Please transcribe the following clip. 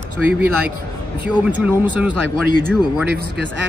So you'd be like, if you open two normal summons, like what do you do? Or what if it gets Ash?